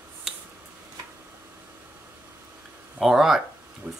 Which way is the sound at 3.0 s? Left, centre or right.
Centre.